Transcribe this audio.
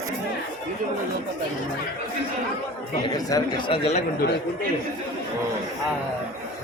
ఎక్కడ సార్? కృష్ణా జిల్లా, గుంటూరు.